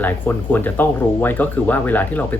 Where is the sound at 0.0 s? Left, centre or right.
Centre.